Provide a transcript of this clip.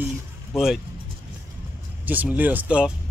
But just some little stuff.